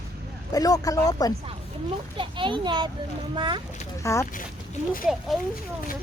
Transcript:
ไปลูกคาโลเปิ่น Je moet er één hebben, mama. ครับ Je moet er één van.